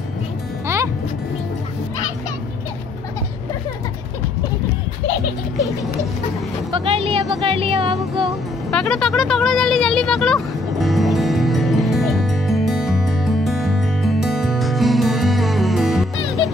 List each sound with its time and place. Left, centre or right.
6.7 s music: right
8.6 s vehicle: centre